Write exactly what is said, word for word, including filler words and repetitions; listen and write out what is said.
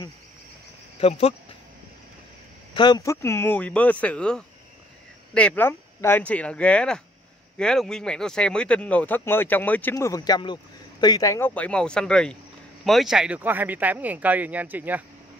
Thơm phức. Thơm phức mùi bơ sữa. Đẹp lắm. Đây anh chị là ghế nè. Ghế là nguyên bản xe mới tinh, nội thất mới trong mới chín mươi phần trăm luôn. Ti tán ốc bảy màu xanh rì. Mới chạy được có hai mươi tám nghìn cây rồi nha anh chị nha.